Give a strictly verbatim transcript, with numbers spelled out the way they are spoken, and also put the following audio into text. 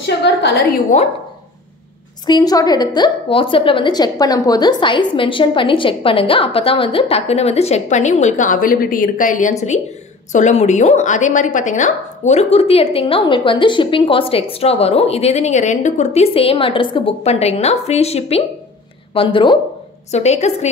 Whichever color you want, screenshot எடுத்து வாட்ஸ்அப்பில் வந்து செக் பண்ணும்போது சைஸ் மென்ஷன் பண்ணி செக் பண்ணுங்கள். அப்போ தான் வந்து டக்குன்னு வந்து செக் பண்ணி உங்களுக்கு அவைலபிலிட்டி இருக்கா இல்லையான்னு சொல்லி சொல்ல முடியும். அதே மாதிரி பார்த்தீங்கன்னா ஒரு குர்த்தி எடுத்தீங்கன்னா உங்களுக்கு வந்து shipping cost extra வரும். இதே இது நீங்கள் ரெண்டு குர்த்தி சேம் அட்ரஸ்க்கு புக் பண்ணுறீங்கன்னா ஃப்ரீ ஷிப்பிங் வந்துடும். So take a screen.